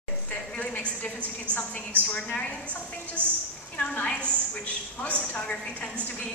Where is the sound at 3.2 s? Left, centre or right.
Right.